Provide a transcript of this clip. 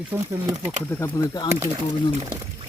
চ্যানেলের পক্ষ থেকে আপনাদেরকে আন্তরিক অভিনন্দন।